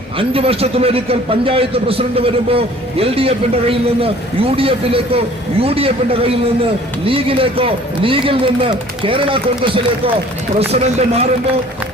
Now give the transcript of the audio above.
5 വർഷത്തിലൊരിക്കൽ പഞ്ചായത്ത് പ്രസിഡന്റ് വരുമ്പോ LDFന്റെ കയ്യിൽ നിന്ന് UDFിലേക്കോ, UDFന്റെ കയ്യിൽ നിന്ന് ലീഗിലേക്കോ, ലീഗിൽ നിന്ന് കേരള കോൺഗ്രസിലേക്കോ പ്രസിഡന്റ് മാറുമ്പോ.